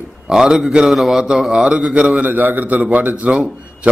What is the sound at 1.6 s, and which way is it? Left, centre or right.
A man's voice, right.